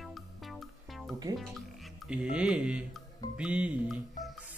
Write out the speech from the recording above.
Okay, A, B,